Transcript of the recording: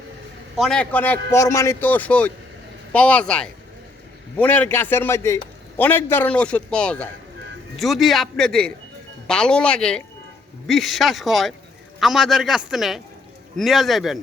অনেক অনেক প্রমাণিত ওষুধ পাওয়া যায়। বনের গাছের মধ্যে অনেক ধরনের ওষুধ পাওয়া যায়। যদি আপনাদের ভালো লাগে, বিশ্বাস হয়, আমাদের কাছ থেকে নিয়ে যাবেন।